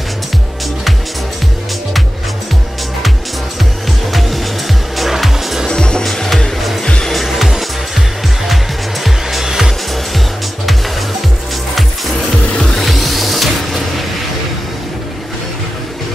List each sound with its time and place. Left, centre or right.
4.1 s music: centre
5.7 s music: left
6.1 s music: centre
7.2 s music: centre
9.4 s music: centre
12.7 s music: centre